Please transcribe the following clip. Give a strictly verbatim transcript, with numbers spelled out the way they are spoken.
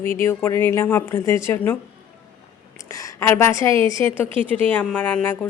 Video করে নিলাম আপনাদের জন্য। আর বাসায় এসে তো খিচুড়ি আম্মা রান্না।